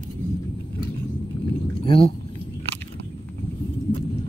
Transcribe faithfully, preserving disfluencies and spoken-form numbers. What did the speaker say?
Ayan o.